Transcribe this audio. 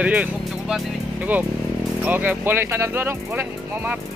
Serius? Cukup banget ini. Cukup. Oke, boleh standar dua dong? Boleh. Mohon maaf.